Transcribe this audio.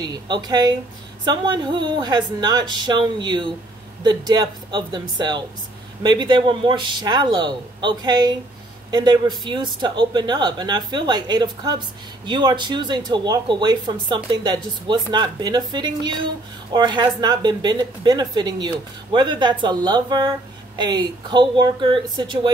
Okay? Someone who has not shown you the depth of themselves. Maybe they were more shallow, okay? And they refuse to open up. And I feel like Eight of Cups, you are choosing to walk away from something that just was not benefiting you or has not been benefiting you. Whether that's a lover, a co-worker situation.